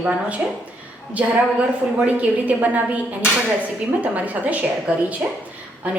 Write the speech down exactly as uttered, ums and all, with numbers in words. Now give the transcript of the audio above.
લેવાનો છે. ઝારા વગર ફૂલવડી કેવી રીતે બનાવવી એની પણ રેસીપી મેં તમારી સાથે શેર કરી છે. અને